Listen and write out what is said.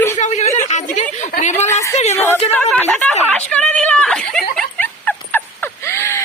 আজকে রেমাল আসছে, রেমালের জন্য কথাটা ফাঁস করে দিল।